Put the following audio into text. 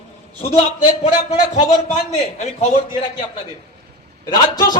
শুধু আপনার পরে আপনারা খবর পাননি, আমি খবর দিয়ে রাখি আপনাদের। রাজ্য।